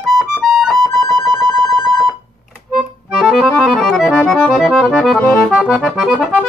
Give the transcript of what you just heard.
(no speech)